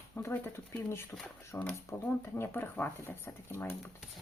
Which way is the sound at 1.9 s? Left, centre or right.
Left.